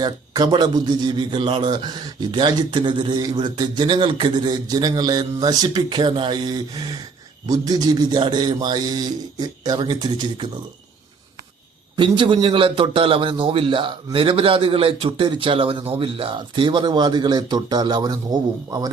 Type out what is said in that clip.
കപട ബുദ്ധിജീവികളാണ് ഈ രാജ്യത്തിനെതിരെ, ഇവിടുത്തെ ജനങ്ങൾക്കെതിരെ, ജനങ്ങളെ നശിപ്പിക്കാനായി ബുദ്ധിജീവി ജാടയുമായി ഇറങ്ങിത്തിരിച്ചിരിക്കുന്നത്. പിഞ്ചു കുഞ്ഞുങ്ങളെ തൊട്ടാൽ അവന് നോവില്ല, നിരപരാധികളെ ചുട്ടരിച്ചാൽ അവന് നോവില്ല, തീവ്രവാദികളെ തൊട്ടാൽ അവന് നോവും. അവന്.